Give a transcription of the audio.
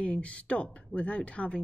Stop without having.